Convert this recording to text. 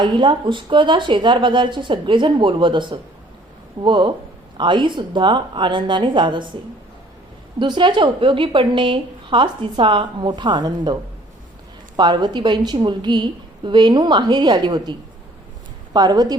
आईला पुष्कळदा शेजार बाजारचे सगळेजण बोलवत असत व आईसुद्धा आनंदाने जात असे. दुसऱ्याच्या उपयोगी पडणे हाच तिचा मोठा आनंद. पार्वतीबाईंची मुलगी वेणू माहेरी आली होती. पार्वती.